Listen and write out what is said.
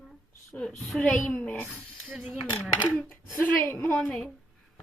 Süreyim mi? Süreyim mi? Süreyim o ne?